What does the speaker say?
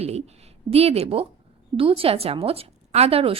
দিয়ে দেব 2 চা চামচ আদা রসুন।